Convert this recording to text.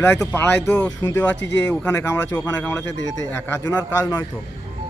প্রায় তো পাড়ায় তো শুনতে পাচ্ছি যে ওখানে কামড়াচ্ছে, ওখানে কামড়াচ্ছে, তো এতে এক আধজনার কাজ নয় তো।